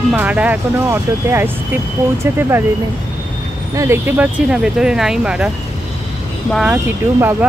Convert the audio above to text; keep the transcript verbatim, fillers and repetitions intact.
মারা এখনো অটোতে আসতে পৌঁছাতে পারেনি, না দেখতে পাচ্ছি না, ভেতরে নাই মারা। মা, কিটু, বাবা।